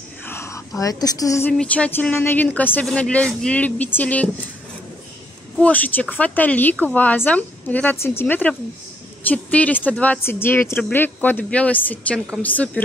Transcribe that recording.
А это что за замечательная новинка, особенно для любителей кошечек. Фаталик, ваза, 12 сантиметров, 429 рублей, кот белый с оттенком. Супер.